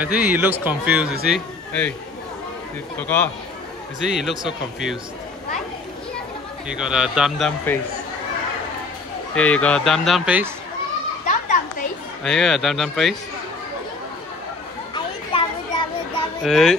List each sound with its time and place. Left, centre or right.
0.0 s speech: centre
3.0 s speech: centre
6.7 s speech: centre
9.3 s speech: centre
11.2 s children playing: left
12.2 s speech: centre
15.3 s children playing: centre
16.4 s speech: centre